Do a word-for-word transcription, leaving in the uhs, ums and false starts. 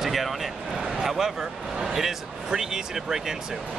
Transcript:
To get on in. However, it is pretty easy to break into.